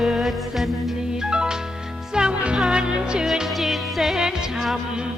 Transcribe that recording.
ดสนิท สัมพันธ์ชื่นจิตแสนช่ำ